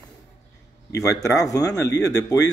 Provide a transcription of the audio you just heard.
E vai travando ali, depois.